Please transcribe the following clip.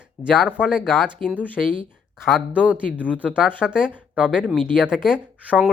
যার ফলে গাছ কিন্তু সেই খাদ্য অতি দ্রুততার সাথে টবের মিডিয়া থেকে সংগ্রহ।